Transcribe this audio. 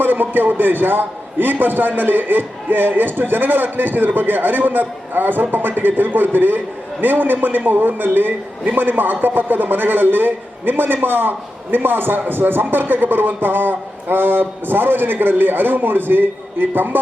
ಮುಖ್ಯ ಉದ್ದೇಶ ಈ ಬಸ್ ಸ್ಟ್ಯಾಂಡ್ ನಲ್ಲಿ ಎಷ್ಟು ಜನಗಳು ಅಟ್ಲೀಸ್ಟ್ ಇದ್ರ ಬಗ್ಗೆ ಅರಿವನ್ನ ಸ್ವಲ್ಪ ಮಟ್ಟಿಗೆ ತಿಳ್ಕೊಳ್ತೀರಿ. ನೀವು ನಿಮ್ಮ ನಿಮ್ಮ ಊರಿನಲ್ಲಿ, ನಿಮ್ಮ ನಿಮ್ಮ ಅಕ್ಕಪಕ್ಕದ ಮನೆಗಳಲ್ಲಿ, ನಿಮ್ಮ ನಿಮ್ಮ ನಿಮ್ಮ ಸಂಪರ್ಕಕ್ಕೆ ಬರುವಂತಹ ಸಾರ್ವಜನಿಕರಲ್ಲಿ ಅರಿವು ಮೂಡಿಸಿ ಈ ತಂಬಾಕು.